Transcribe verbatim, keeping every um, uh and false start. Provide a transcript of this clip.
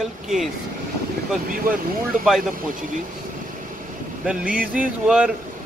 Case because we were ruled by the Portuguese. The leases were.